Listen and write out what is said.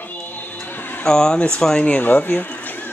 Oh, Miss Finey, I love you.